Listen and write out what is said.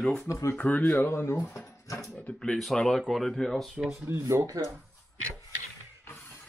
Luften er blevet kølig allerede nu. Og det blæser allerede godt ind her. Også lige luk her.